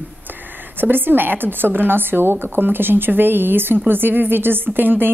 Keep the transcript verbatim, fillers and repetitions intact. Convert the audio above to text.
Sobre esse método, sobre o nosso yoga, como que a gente vê isso, inclusive vídeos entendendo.